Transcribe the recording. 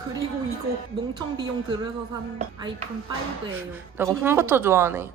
그리고 이거 멍청 비용 들여서 산 아이폰 5예요. 내가 홍버터 좋아하네.